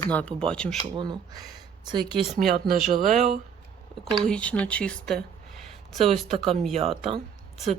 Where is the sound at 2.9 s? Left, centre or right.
Right.